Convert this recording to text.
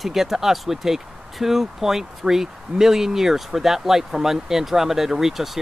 To get to us would take 2.3 million years for that light from Andromeda to reach us here.